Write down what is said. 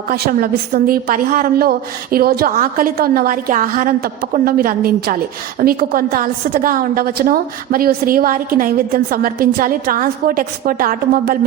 అవకాశం లభిస్తుంది. పరిహారంలో ఈరోజు ఆకలితో ఉన్న వారికి ఆహారం తప్పకుండా మీరు అందించాలి. మీకు కొంత అలసటగా ఉండవచ్చును. మరియు శ్రీవారికి నైవేద్యం సమర్పించాలి. Transport, export, automobile.